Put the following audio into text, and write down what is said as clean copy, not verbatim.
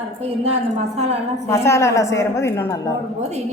இருக்கும். இருந்தால் அந்த மசாலாலாம் மசாலாலாம் சேரும்போது இன்னும் நல்லா இருக்கும். போடும்போது.